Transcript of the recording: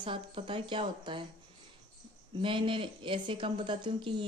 साथ पता है क्या होता है, मैं इन्हें ऐसे काम बताती हूँ कि।